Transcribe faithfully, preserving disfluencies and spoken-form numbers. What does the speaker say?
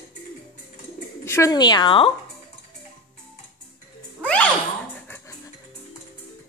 说鸟。